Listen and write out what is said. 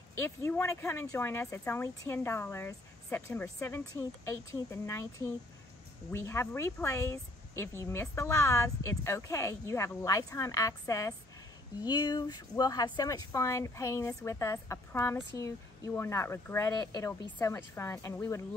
If you want to come and join us, it's only $10, September 17th, 18th, and 19th. We have replays. If you miss the lives, it's okay. You have lifetime access. You will have so much fun painting this with us. I promise you, you will not regret it. It'll be so much fun, and we would